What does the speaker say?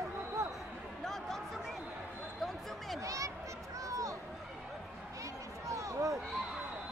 No, don't zoom in. Don't zoom in. In control. In control.